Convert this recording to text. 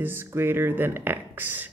Is greater than x.